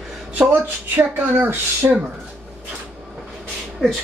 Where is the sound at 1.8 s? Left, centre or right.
Right.